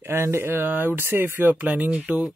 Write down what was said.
And I would say if you are planning to